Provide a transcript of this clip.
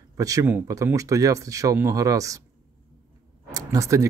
Почему? Потому что я встречал много раз на стенде.